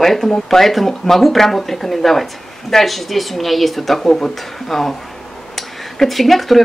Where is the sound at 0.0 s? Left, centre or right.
Centre.